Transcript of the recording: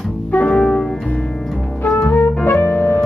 (no speech)